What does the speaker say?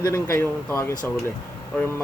Rin kayong tawagin sa huli or.